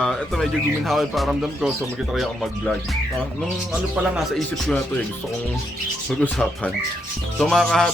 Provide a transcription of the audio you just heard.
Ito medyo guminhawa yung pakiramdam ko, so magta-try ako mag-vlog. Nung ano pa lang nasa isip ko na to eh, gusto kong pag-usapan. So mga.